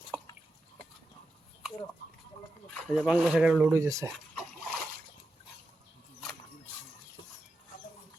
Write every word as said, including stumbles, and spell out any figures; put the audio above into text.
এই যে বাংলাদেশের গাড়ি লোড হইতেছে।